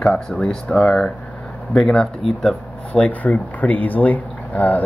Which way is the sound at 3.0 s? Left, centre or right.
Left.